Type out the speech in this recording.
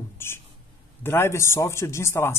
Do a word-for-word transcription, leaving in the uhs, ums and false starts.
Driver software de instalação.